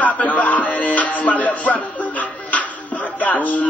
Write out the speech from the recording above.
It's my little brother. I got you.